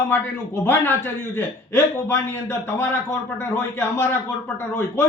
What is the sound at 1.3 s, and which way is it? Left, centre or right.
A man's voice, left.